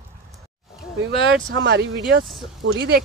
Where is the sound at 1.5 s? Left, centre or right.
Right.